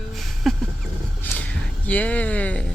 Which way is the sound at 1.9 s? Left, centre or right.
Centre.